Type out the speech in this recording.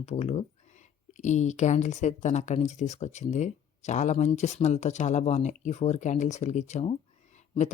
పూలు. ఈ క్యాండిల్స్ అయితే తను అక్కడి నుంచి తీసుకొచ్చింది. చాలా మంచి స్మెల్తో చాలా బాగున్నాయి. ఈ 4 క్యాండిల్స్ వెలిగించాము. మిగతా.